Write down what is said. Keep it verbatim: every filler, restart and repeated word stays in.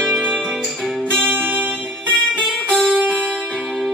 (no speech)